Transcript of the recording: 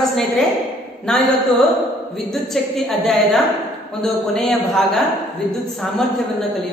ಸ್ನೇಹಿತರೆ, ನಾವಿವತ್ತು ವಿದ್ಯುತ್ ಶಕ್ತಿ ಅಧ್ಯಾಯದ ಒಂದು ಕೊನೆಯ ಭಾಗ ವಿದ್ಯುತ್ ಸಾಮರ್ಥ್ಯವನ್ನು ಕಲಿಯೋಣ.